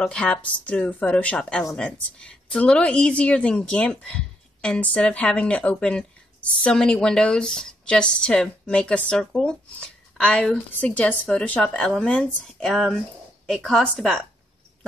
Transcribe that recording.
Caps through Photoshop Elements. It's a little easier than GIMP. Instead of having to open so many windows just to make a circle, I suggest Photoshop Elements. It costs about